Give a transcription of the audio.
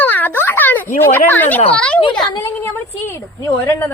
അതുകൊണ്ടാണ്. നീ ഒരെണ്ണം താ. കുറയൂല. തന്നില്ലെങ്കിൽ നമ്മൾ ചീടും. നീ ഒരെണ്ണം.